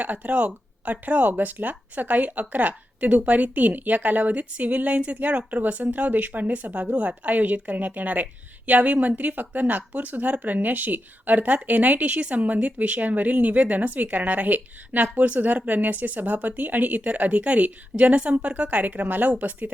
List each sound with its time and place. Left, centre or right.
0.0 s a woman's voice: right